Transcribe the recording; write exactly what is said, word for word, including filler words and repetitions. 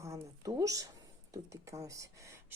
Туш. Тут така ось.